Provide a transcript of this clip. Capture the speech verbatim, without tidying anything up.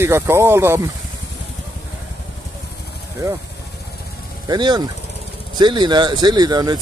Kaka Adam. Jah. Ja nii on. Selline, selline on nüüd.